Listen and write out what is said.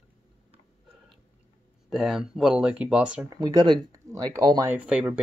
Damn, what a lucky bastard. We got like all my favorite.